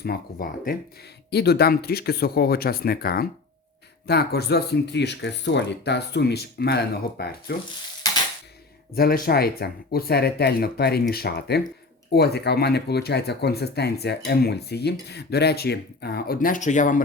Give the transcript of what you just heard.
Смакувати. І додам трішки сухого часника. Також зовсім трішки солі та суміш меленого перцю. Залишається усе ретельно перемішати. Ось яка в мене виходить консистенція емульсії. До речі, одне, що я вам